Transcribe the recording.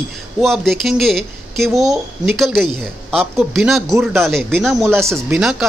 वो आप देखेंगे कि वो निकल गई है। आपको बिना गुड़ डाले, बिना मोलासेस, बिना